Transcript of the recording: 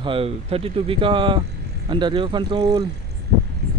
Have 32 bigha under your control.